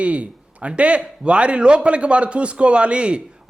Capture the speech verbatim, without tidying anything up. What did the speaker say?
అంటే వారి లోపలికి వారు చూసుకోవాలి.